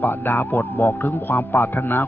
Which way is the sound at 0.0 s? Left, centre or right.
Left.